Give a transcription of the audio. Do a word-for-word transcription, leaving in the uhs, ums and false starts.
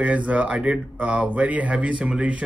Is uh, I did a very heavy simulation.